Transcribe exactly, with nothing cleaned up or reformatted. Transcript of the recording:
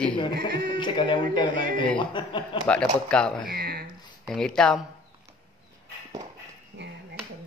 Sekalian muda Eh, bak dah pekap. Yang hitam.